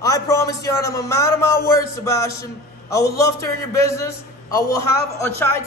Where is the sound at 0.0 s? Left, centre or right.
Centre.